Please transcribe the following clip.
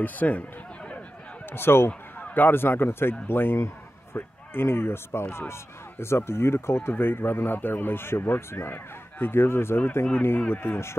They sinned. So God is not going to take blame for any of your spouses. It's up to you to cultivate whether or not that relationship works or not. He gives us everything we need with the instructions.